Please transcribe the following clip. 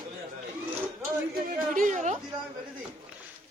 ইউটিউবে ভিডিও।